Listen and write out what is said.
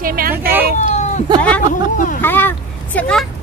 Ante. Kaya, sika.